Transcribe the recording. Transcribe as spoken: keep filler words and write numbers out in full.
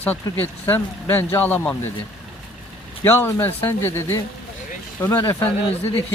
Tasadduk etsem bence alamam dedi. Ya Ömer sence dedi. Ömer Efendimiz dedi ki.